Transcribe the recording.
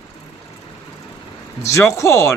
Jokhon.